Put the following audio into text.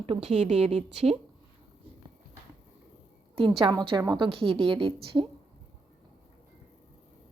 একটু ঘি দিয়ে দিচ্ছি, 3 চামচের মতো ঘি দিয়ে দিচ্ছি।